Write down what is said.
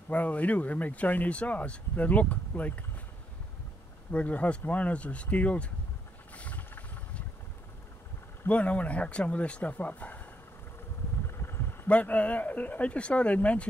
Well, they do. They make Chinese saws that look like regular Husqvarnas or Stihls. But I want to hack some of this stuff up. But I just thought I'd mention.